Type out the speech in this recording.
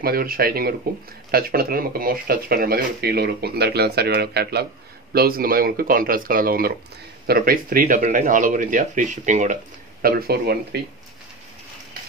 மாதிரி ஒரு ஷைனிங் இருக்கும். டச் பண்ணதுல நமக்கு மோஸ்ட் டச் பண்ணுற மாதிரி ஒரு ஃபீலும் இருக்கும். இந்த இடத்துல சாரியோட கேட்லாக். ப்ளவுஸ் இந்த மாதிரி உங்களுக்கு கான்ட்ராஸ்ட் கலரில் வந்துடும். இதோட price 399 all over India free ஷிப்பிங்கோட. 4413.